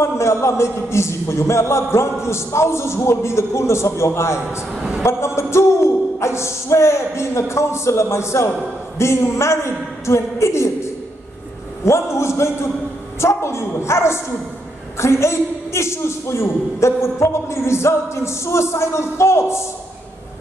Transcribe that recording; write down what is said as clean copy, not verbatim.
One, may Allah make it easy for you. May Allah grant you spouses who will be the coolness of your eyes. But number two, I swear, being a counselor myself, being married to an idiot, one who's going to trouble you, harass you, create issues for you that would probably result in suicidal thoughts.